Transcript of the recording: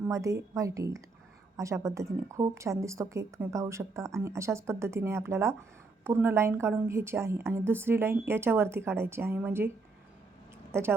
मध्ये व्हाईट येईल. अशा पद्धतीने खूप छान दिसतो केक, तुम्ही पाहू शकता. आणि अशाच पद्धतीने आपल्याला पूर्ण लाईन काढून घ्यायची आहे आणि दुसरी लाईन याच्यावरती काढायची आहे, म्हणजे त्याच्या.